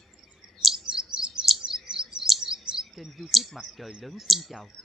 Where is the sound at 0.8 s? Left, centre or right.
Right.